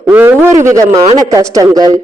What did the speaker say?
ஒவ்வொரு விதமான கஷ்டங்கள்.